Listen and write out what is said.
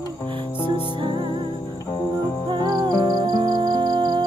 Susah lupa.